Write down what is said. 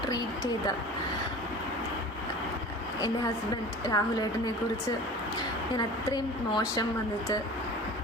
Treat ചെയ്ത എന്റെ husband രാഹുലേട്ടനെ കുറിച്ച് ഞാൻ അത്രയും മോശം വന്നിട്ട്.